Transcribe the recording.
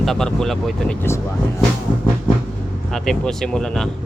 Barbula po ito ni Joshua. Ayan. Atin po simulan na.